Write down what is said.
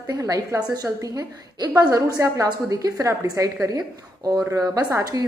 हैं, live classes चलती हैं। एक बार ज़रूर से आप क्लास को देखिए, फिर आप डिसाइड करिए। और बस आज की।